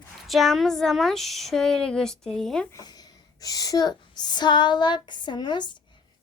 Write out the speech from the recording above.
Tutacağımız zaman şöyle göstereyim. Şu sağlaksanız.